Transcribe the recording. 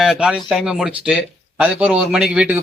காலையில் டைமை முடிச்சுட்டு அதுக்கப்புறம் 1 மணிக்கு வீட்டுக்கு.